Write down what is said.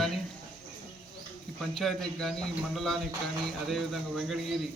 కానీ ఈ పంచాయతీకి కానీ, మండలానికి కానీ, అదేవిధంగా వెంకటగిరి.